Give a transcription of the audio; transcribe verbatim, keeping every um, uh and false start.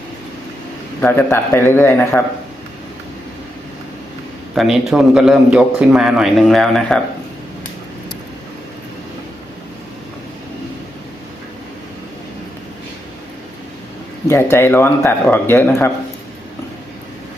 เราจะตัดไปเรื่อยๆนะครับ ตอนนี้ทุ่นก็เริ่มยกขึ้นมาหน่อยหนึ่งแล้วนะครับ อย่าใจร้อนตัดออกเยอะนะครับ